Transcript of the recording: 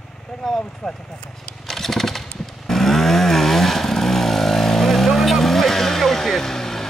Cred că n-am avut ce face acasă așa. Bă, dă-o înapoi, că nu reușești.